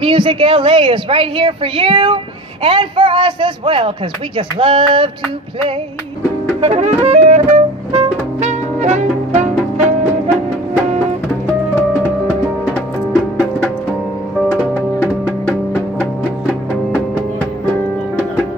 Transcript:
Music LA is right here for you and for us as well, because we just love to play.